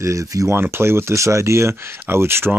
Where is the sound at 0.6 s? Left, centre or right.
Right.